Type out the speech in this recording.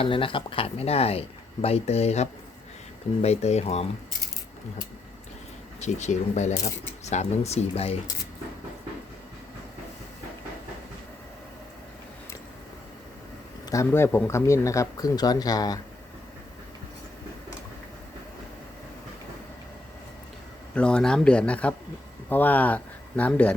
เลยนะครับ ขาดไม่ได้ใบเตยครับ เป็นใบเตยหอม นะครับ ฉีกๆลงไปเลยครับ 3-4 ใบ ตามด้วยผงขมิ้นนะครับ ครึ่งช้อนชา รอน้ำเดือดนะครับ เพราะว่าน้ำเดือด